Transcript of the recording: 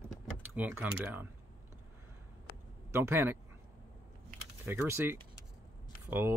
Won't come down. Don't panic. Take a receipt, fold.